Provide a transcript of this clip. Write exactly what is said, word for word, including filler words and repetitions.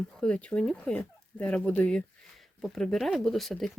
Ходить, винюхає. Зараз буду її поприбираю, буду садити.